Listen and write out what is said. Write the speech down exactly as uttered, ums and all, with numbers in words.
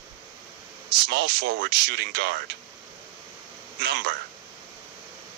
Small forward shooting guard. Number.